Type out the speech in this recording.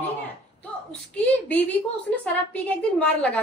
ठीक है, तो उसकी बीवी को उसने शराब पी के एक दिन मार लगा।